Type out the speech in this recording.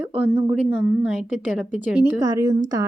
ഒന്നും കൂടി നന്നായിട്ട് തിളപ്പിച്ചെടുത്തു. ഇനി കറിയൊന്ന്.